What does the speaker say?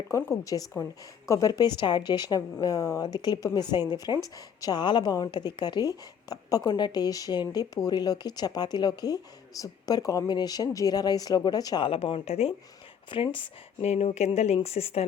పెట్టుకొని కుక్ చేసుకోండి. కొబ్బరి పేస్ట్ యాడ్ చేసిన అది క్లిప్ మిస్ అయింది ఫ్రెండ్స్. చాలా బాగుంటుంది కర్రీ, తప్పకుండా టేస్ట్ చేయండి. పూరీలోకి, చపాతీలోకి సూపర్ కాంబినేషన్. జీరా రైస్లో కూడా చాలా బాగుంటుంది ఫ్రెండ్స్. నేను కింద లింక్స్ ఇస్తాను.